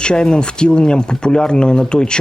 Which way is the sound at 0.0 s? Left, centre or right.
Centre.